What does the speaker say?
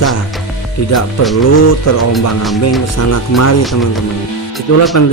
Tidak perlu terombang-ambing ke sana kemari teman-teman. Itulah.